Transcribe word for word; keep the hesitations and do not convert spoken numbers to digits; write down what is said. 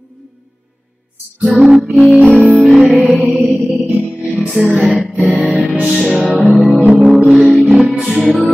So don't be afraid to let them show your true.